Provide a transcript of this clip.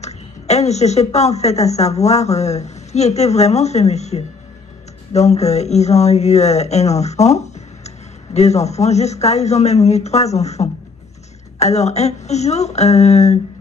Elle ne cherchait pas en fait à savoir qui était vraiment ce monsieur. Donc, ils ont eu un enfant, deux enfants, jusqu'à ils ont même eu trois enfants. Alors, un jour,